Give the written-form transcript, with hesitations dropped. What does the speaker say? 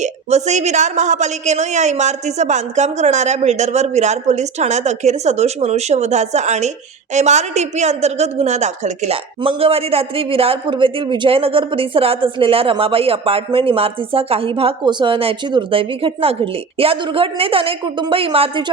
वसई विरार महापालिकेनं या इमारतीचं बांधकाम करणाऱ्या बिल्डरवर विरार पोलीस ठाण्यात अखेर सदोष मनुष्यवधाचा आणि MRTP अंतर्गत गुन्हा दाखल केला. मंगळवारी रात्री विरार पूर्वेतील विजयनगर परिसरात असलेल्या रमाबाई अपार्टमेंट इमारतीचा काही भाग कोसळण्याची दुर्दैवी घटना घडली. या दुर्घटनेत अनेक कुटुंब इमारतीच्या